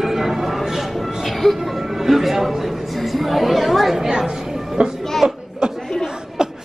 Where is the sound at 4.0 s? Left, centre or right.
Centre.